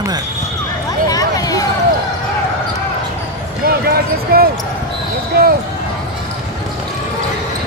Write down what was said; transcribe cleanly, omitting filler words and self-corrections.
It. Come on, guys, let's go. Let's go.